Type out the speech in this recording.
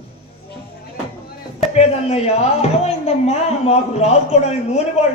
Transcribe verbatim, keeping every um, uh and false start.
చెప్పేదన్నయ్యా. ఏమైందమ్మా? మాకు రాసుకోవడానికి నూనె కూడా.